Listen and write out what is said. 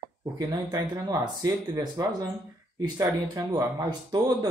Porque não está entrando ar. Se ele estivesse vazando, estaria entrando ar. Mas toda